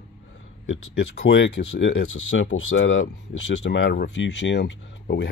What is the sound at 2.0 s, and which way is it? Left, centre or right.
Speech, left.